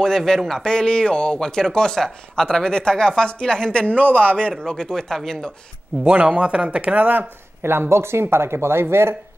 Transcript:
Puedes ver una peli o cualquier cosa a través de estas gafas y la gente no va a ver lo que tú estás viendo. Bueno, vamos a hacer antes que nada el unboxing para que podáis ver.